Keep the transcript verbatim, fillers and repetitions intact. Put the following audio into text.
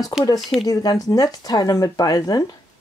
Ganz cool, dass hier diese ganzen Netzteile mit bei sind.